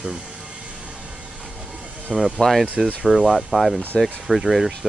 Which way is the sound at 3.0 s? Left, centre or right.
Centre.